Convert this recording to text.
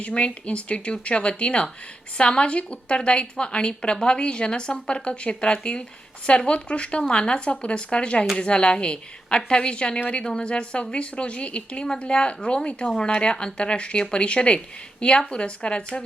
Management इन्स्टिट्यूटच्या वतीनं सामाजिक उत्तरदायित्व आणि प्रभावी जनसंपर्क क्षेत्रातील सर्वोत्कृष्ट मानाचा पुरस्कार जाहीर झाला आहे. 28 जानेवारी 2026 रोजी इटलीमधल्या रोम इथं होणाऱ्या आंतरराष्ट्रीय परिषदेत या पुरस्काराचं.